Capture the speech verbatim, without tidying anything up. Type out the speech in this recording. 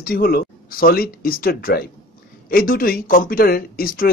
হলো solid state drive. এই দুটোই কম্পিউটারের স্টোরেজ।